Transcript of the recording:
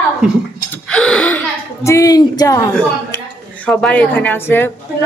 তিনটা সবাই এখানে আছে।